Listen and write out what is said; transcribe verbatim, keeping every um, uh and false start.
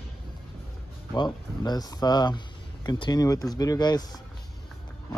Well, let's uh, continue with this video, guys.